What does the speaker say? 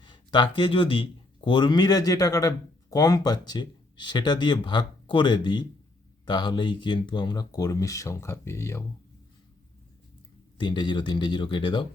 তাকে যদি কর্মীরা যে টাকাটা কম পাচ্ছে সেটা দিয়ে ভাগ করে দিই, তাহলেই কিন্তু আমরা কর্মীর সংখ্যা পেয়ে যাব। তিনটে জিরো তিনটে জিরো কেটে দাও।